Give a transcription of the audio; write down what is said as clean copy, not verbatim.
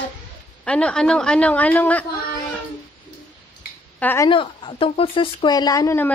Ano nga? Ano, tungkol sa eskwela, ano naman?